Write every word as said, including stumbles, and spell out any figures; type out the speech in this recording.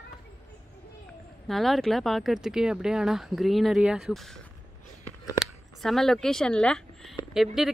நல்லா இருக்குல்ல பார்க்கறதுக்கே அப்படியே. ஆனால் க்ரீனரியாக சூப் செம லொக்கேஷனில் எப்படி.